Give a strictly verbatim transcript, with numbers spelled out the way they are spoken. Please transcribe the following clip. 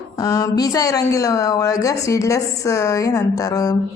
ಬೀಜ ಇರಂಗಿಲ್ಲ ಒಳಗೆ, ಸೀಡ್ಲೆಸ್ ಏನಂತಾರೆ.